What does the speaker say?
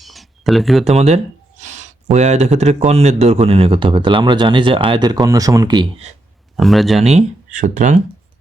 তাহলে কী করতে আমাদের ওই আয়তক্ষেত্রের কর্ণের দৈর্ঘ্য নির্ণয় করতে হবে। তাহলে আমরা জানি যে আয়তের কর্ণ সমান কি, আমরা জানি, সুতরাং।